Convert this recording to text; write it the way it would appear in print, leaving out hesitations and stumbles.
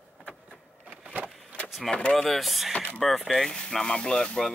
It's my brother's birthday, not my blood brother.